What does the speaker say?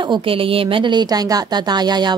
အိုကေလျင် မန္တလေးတိုင်းက သာသာယာယာ။